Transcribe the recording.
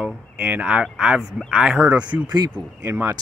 And I heard a few people in my